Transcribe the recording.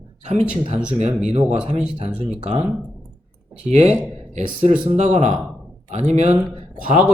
3인칭 단수면 민호가 3인칭 단수니까 뒤에 s를 쓴다거나 아니면 과거.